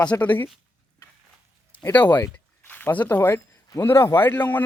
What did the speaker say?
পাশেরটা দেখি, এটা হোয়াইট, পাশেরটা হোয়াইট। বন্ধুরা, হোয়াইট লঙ্গানের।